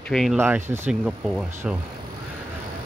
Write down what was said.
Train lines in Singapore. So.